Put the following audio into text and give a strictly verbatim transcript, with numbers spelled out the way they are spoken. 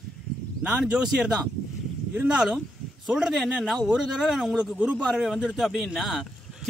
நான் ஜோசியர் தான், இருந்தாலும் சொல்கிறது என்னென்னா, ஒரு தடவை உங்களுக்கு குரு பார்வை வந்துடுத்து அப்படின்னா.